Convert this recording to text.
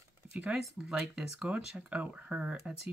If you guys like this, go and check out her Etsy